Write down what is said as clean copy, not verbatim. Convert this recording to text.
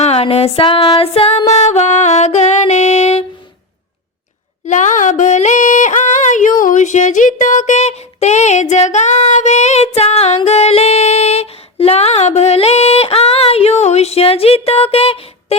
माणसा समवागणे. लाभले आयुष्य जितके ते जगावे चांगले. लाभले आयुष्य जितके.